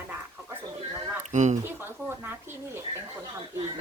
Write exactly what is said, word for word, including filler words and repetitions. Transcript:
ด่าเขาก็ส่งอีกมาว่า อืม พี่ขอโทษนะพี่นี่แหละเป็นคนทำเอง